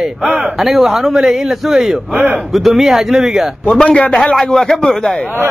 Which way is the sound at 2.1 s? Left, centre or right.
Centre.